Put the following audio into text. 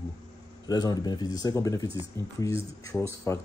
So that's one of the benefits. The second benefit is increased trust factor.